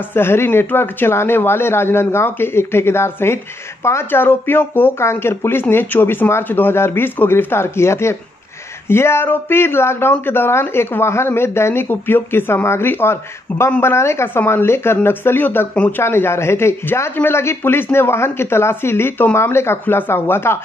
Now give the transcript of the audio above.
शहरी नेटवर्क चलाने वाले राजनांदगांव के एक ठेकेदार सहित 5 आरोपियों को कांकेर पुलिस ने 24 मार्च 2020 को गिरफ्तार किया थे। ये आरोपी लॉकडाउन के दौरान एक वाहन में दैनिक उपयोग की सामग्री और बम बनाने का सामान लेकर नक्सलियों तक पहुंचाने जा रहे थे। जांच में लगी पुलिस ने वाहन की तलाशी ली तो मामले का खुलासा हुआ था।